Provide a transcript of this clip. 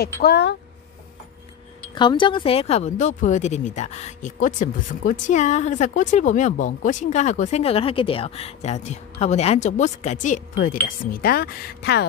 과 검정색 화분도 보여드립니다. 이 꽃은 무슨 꽃이야? 항상 꽃을 보면 뭔 꽃인가 하고 생각을 하게 돼요. 자, 화분의 안쪽 모습까지 보여드렸습니다. 다음.